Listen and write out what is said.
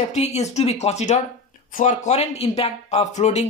Safety is to be considered for current impact of flooding.